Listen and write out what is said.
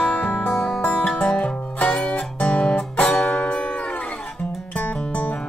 (no speech)